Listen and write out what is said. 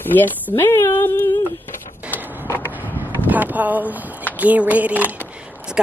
Yes, ma'am. Pawpaw, getting ready. Let's go.